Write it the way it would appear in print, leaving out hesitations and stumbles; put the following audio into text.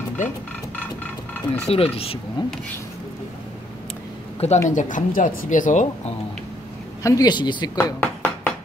근데 쓸어주시고, 그 다음에 이제 감자 집에서 한두 개씩 있을 거예요.